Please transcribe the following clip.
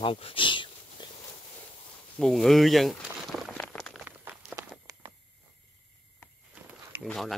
Không. Bù ngư dân. Điện thoại.